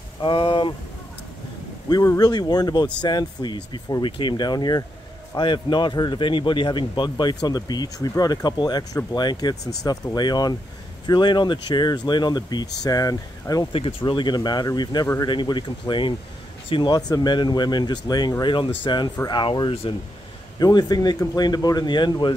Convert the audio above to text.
We were really warned about sandfleas before we came down here. I have not heard of anybody having bug bites on the beach. We brought a couple extra blankets and stuff to lay on. If you're laying on the chairs, laying on the beach sand, I don't think it's really gonna matter. We've never heard anybody complain. Seen lots of men and women just laying right on the sand for hours, and the only thing they complained about in the end was